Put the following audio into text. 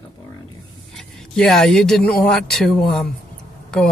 Couple around here. Yeah, you didn't want to go.